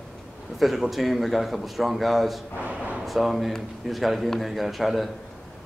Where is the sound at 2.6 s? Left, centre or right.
Right.